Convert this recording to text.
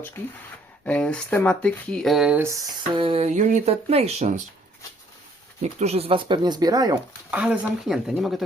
Z tematyki z United Nations. Niektórzy z Was pewnie zbierają, ale zamknięte. Nie mogę tego.